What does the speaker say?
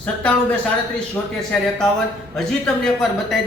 9723774451. હજી તમને એકવાર બતાવી.